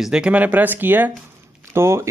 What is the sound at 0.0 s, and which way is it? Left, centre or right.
Speech, centre.